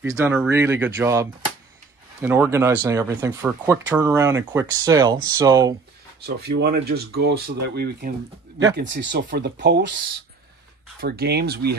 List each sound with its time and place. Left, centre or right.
0.0 s speech: centre
6.6 s speech: right
11.0 s speech: right